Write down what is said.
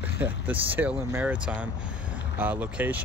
At the Salem Maritime location.